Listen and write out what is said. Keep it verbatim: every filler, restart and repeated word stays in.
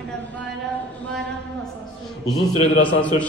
Bayram, bayramda asansör. Uzun süredir asansör.